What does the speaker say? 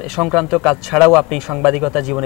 সংক্রান্ত কাজ ছাড়াও আপনি সাংবাদিকতা জীবনে